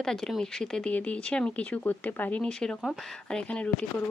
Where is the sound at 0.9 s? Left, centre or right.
Centre.